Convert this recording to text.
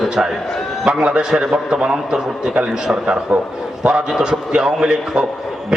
চাই। বাংলাদেশের বর্তমান অন্তর্বর্তীকালীন সরকার হোক, পরাজিত শক্তি আওয়ামী লীগ হোক।